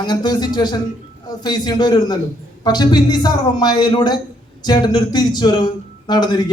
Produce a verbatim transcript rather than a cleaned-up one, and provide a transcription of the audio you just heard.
അങ്ങനത്തെ ഒരു situation face ചെയ്യേണ്ടി വരുമായിരുന്നല്ലോ. പക്ഷെ പിന്നെ ഈ സർവമായയിലൂടെ ചേട്ടന്റെ ഒരു തിരിച്ചുവരവ് നടന്നിരിക്കുക.